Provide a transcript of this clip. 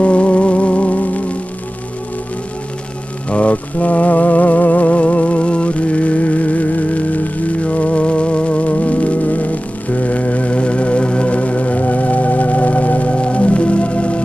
A cloud is your bed.